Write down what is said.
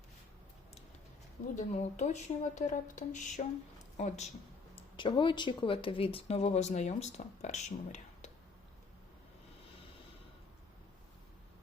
Будемо уточнювати раптом що. Отже, чого очікувати від нового знайомства першому варіанту?